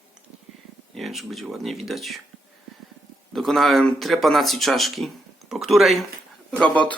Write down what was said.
Nie wiem, czy będzie ładnie widać. Dokonałem trepanacji czaszki, po której robot